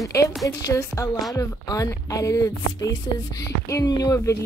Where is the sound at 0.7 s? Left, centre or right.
Left.